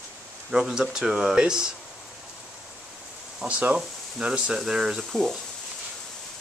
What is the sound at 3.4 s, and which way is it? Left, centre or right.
Speech, right.